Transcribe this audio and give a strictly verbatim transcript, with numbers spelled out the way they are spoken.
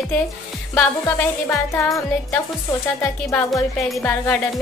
थे। बाबू का पहली बार था, हमने इतना कुछ सोचा था कि बाबू अभी पहली बार गार्डन में।